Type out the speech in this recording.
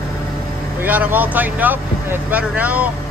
We got them all tightened up and it's better now.